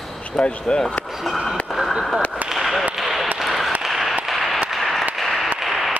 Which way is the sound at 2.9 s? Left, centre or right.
Centre.